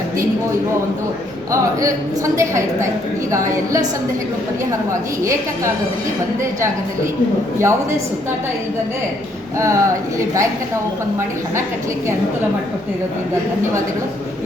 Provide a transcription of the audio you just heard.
ಬರ್ತೀವೋ ಇಲ್ವೋ ಒಂದು ಸಂದೇಹ ಇರ್ತಾ ಇತ್ತು. ಈಗ ಎಲ್ಲ ಸಂದೇಹಗಳು ಪರಿಹಾರವಾಗಿ ಏಕಕಾಲದಲ್ಲಿ ಒಂದೇ ಜಾಗದಲ್ಲಿ ಯಾವುದೇ ಸುತ್ತಾಟ ಇಲ್ಲದಲೇ ಇಲ್ಲಿ ಬ್ಯಾಂಕನ್ನು ಓಪನ್ ಮಾಡಿ ಹಣ ಕಟ್ಟಲಿಕ್ಕೆ ಅನುಕೂಲ ಮಾಡಿಕೊಟ್ಟಿರೋದ್ರಿಂದ ಧನ್ಯವಾದಗಳು.